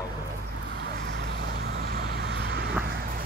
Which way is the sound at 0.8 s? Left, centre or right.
Right.